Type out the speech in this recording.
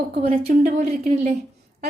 കൊക്ക് പോലെ ചുണ്ട് പോലെ ഇരിക്കണില്ലേ?